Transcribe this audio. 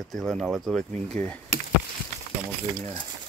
Tyhle náletové kmínky samozřejmě.